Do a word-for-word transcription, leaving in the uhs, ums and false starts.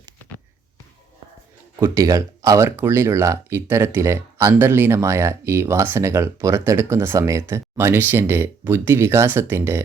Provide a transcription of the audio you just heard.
കുട്ടികൾ അവർക്കുള്ളിലുള്ള ഇത്തരത്തിലെ അന്തർലീനമായ ഈ വാസനകൾ പുറത്തെടുക്കുന്ന സമയത്ത് മനുഷ്യന്റെ ബുദ്ധിവികാസത്തിന്റെ.